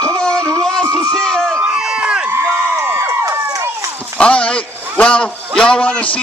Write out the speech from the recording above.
Come on, who wants to see it? All right, well, y'all want to see